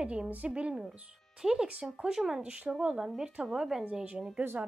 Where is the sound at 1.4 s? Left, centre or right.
Centre.